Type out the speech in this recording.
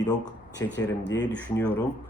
Vlog çekerim diye düşünüyorum.